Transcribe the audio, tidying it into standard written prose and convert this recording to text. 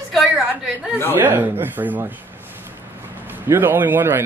Just going around doing this? No, yeah. I mean, pretty much. You're the only one right